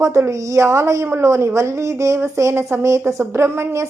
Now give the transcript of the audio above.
దంపతులు ఈ ఆలయములోని వల్లీ దేవసేన సమేత సుబ్రహ్మణ్య.